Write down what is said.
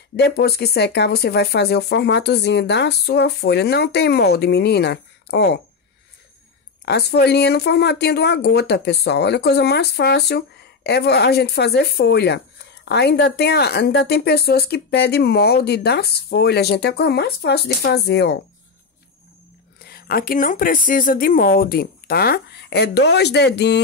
Depois que secar, você vai fazer o formatozinho da sua folha. Não tem molde, menina. Ó. As folhinhas no formatinho de uma gota, pessoal. Olha a coisa mais fácil é a gente fazer folha. Ainda tem pessoas que pedem molde das folhas, gente. É a coisa mais fácil de fazer, ó. Aqui não precisa de molde, tá? É dois dedinhos.